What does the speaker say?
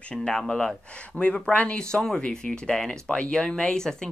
Down below. And we have a brand new song review for you today, and it's by Yomaze. I think